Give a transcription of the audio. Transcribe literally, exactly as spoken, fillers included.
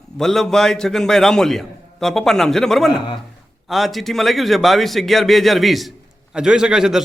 વલ્લભભાઈ છગનભાઈ રામોલિયા, તમારા પપ્પાનું નામ છે ને, બરાબર ને? આ ચિઠ્ઠીમાં લખ્યું છે બાવીસ અગિયાર બે હજાર વીસ. આ જોઈ શકાય છે. દર્શક.